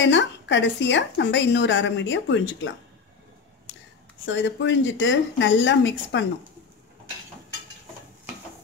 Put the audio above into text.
ஏன்னா கடைசியாக நம்ம இன்னொரு அரை மீடியை புழிஞ்சிக்கலாம். ஸோ இதை புழிஞ்சிட்டு நல்லா மிக்ஸ் பண்ணும்.